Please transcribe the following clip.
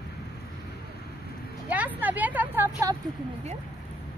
یسنا، بیا کم تپ تپ تو کنی، بیا.